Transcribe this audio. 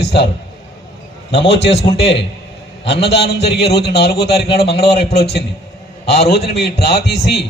ఇస్తారు. నమోదు చేసుకుంటే అన్నదానం జరిగే రోజు 4వ తారీఖు నాడు మంగళవారం ఎప్పుడు వచ్చింది, ఆ రోజున మీ డ్రా తీసి.